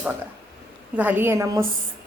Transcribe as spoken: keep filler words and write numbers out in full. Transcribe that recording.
बघा, झाली आहे ना मस्त.